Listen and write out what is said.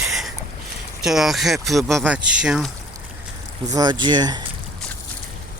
Trochę próbować się w wodzie.